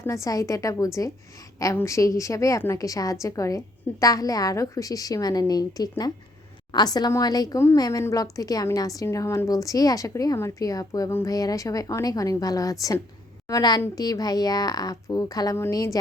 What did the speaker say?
আপনার চাহিদাটা বুঝে এবং সেই হিসাবে আপনাকে সাহায্য করে, তাহলে আরও খুশির সীমানা নেই, ঠিক না? আসসালামু আলাইকুম, এমএন ব্লগ থেকে আমি নাসরিন রহমান বলছি। আশা করি আমার প্রিয় আপু এবং ভাইয়ারা সবাই অনেক অনেক ভালো আছেন। আমার আন্টি, ভাইয়া, আপু, খালামণি।